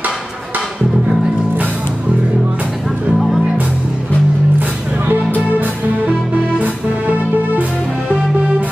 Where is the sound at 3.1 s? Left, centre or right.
Right.